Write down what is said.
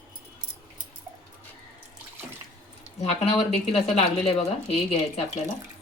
झाकणावर देखील असं लागलेलं आहे बघा, हे घ्यायचं आपल्याला.